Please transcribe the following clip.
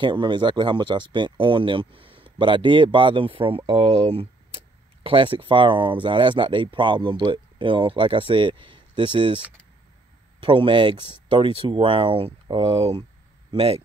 Can't remember exactly how much I spent on them, but I did buy them from Classic Firearms. Now, that's not a problem, but you know, like I said, this is ProMag's 32 round mag.